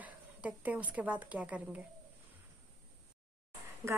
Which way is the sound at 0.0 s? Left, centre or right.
Centre.